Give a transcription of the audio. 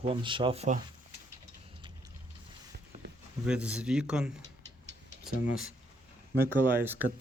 Вон шафа. Вид з вікон. Це у нас Миколаївська.